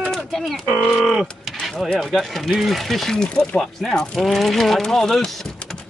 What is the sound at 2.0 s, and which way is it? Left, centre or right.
Speech, centre.